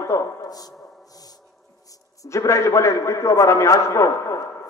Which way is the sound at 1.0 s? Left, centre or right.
Left.